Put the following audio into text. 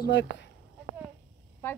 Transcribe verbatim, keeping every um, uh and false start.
Look.